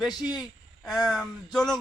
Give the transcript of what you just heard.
বেশি জন।